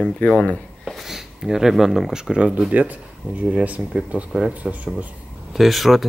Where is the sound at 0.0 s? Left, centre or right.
Centre.